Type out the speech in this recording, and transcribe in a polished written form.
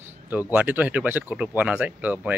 তো গুৱাহাটীতো সেইটো প্ৰাইচত ক'তো পোৱা নাযায়। তো মই।